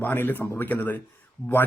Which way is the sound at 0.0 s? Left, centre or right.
Left.